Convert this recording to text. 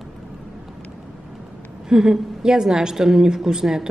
Я знаю, что оно невкусное.